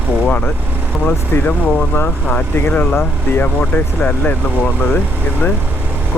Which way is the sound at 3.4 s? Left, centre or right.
Left.